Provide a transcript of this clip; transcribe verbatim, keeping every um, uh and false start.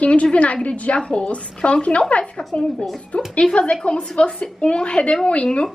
De vinagre de arroz, falam que não vai ficar com o gosto, e fazer como se fosse um redemoinho.